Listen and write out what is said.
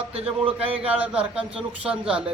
त्याच्यामुळं काही गाळाधारकांचं नुकसान झालं.